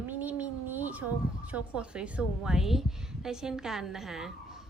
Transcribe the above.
มินิมินิโชว์ขวดสวยๆ ได้เช่นกันนะคะ